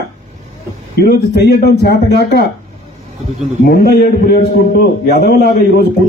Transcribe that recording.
ఈరోజు చెయ్యటం చేతగాక ముండ ఏడుపులు ఏడ్చుకుంటూ ఎదవలాగా ఈరోజు.